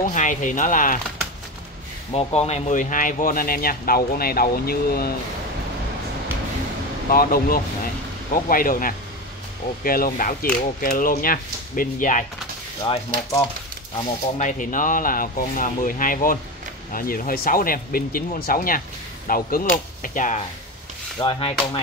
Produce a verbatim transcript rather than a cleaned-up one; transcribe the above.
Bốn hai thì nó là một con này mười hai vôn anh em nha. Đầu con này đầu như to đùng luôn. Đấy, cốt quay được nè, ok luôn, đảo chiều ok luôn nha, pin dài. Rồi một con, à, một con đây thì nó là con mười hai vôn, à, nhiều hơi xấu anh em, pin chín vôn sáu nha, đầu cứng luôn. Chà. Rồi hai con này.